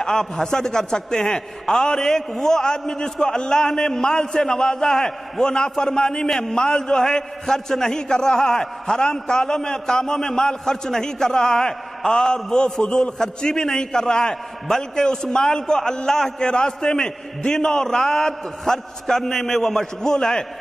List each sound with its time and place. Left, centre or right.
0.0 s a man's voice: centre